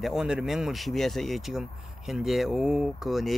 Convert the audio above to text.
오늘은 맹물 시비에서 지금 현재 오후 그